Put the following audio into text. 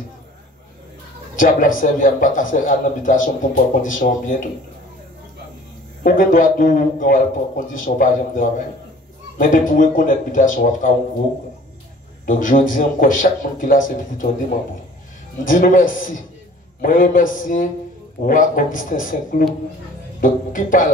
Dyab la ap sèvi a, m pa ka al nan bitasyon m pou m pran kondisyon an byen tou. Ou gen dwa di w ougan w al pran kondisyon w pa janm travay. Men depi w rekonèt bitasyon w ap ka yon gwo ougan. Donk jodi an m kwè chak moun ki la se pitit yon demanbre. M di nou mèsi. Mwen remèsye Wa Augustin Saint-Cloud, donk ki pa.